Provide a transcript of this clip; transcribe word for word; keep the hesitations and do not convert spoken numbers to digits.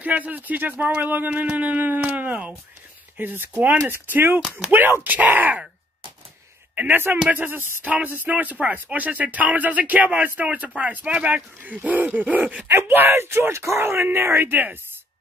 Teach us Broadway Logan. No, no, no, no, no, no, no. Here's this one, this two. We don't care! And that's how much is Thomas' Snowy Surprise. Or should I say Thomas doesn't care about his Snowy Surprise. My back. And why is George Carlin narrate this?